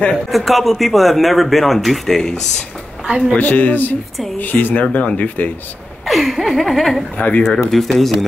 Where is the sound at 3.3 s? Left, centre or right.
Left.